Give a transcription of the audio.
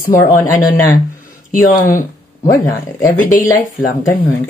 More on ano na, yung, wala, everyday life lang, ganun.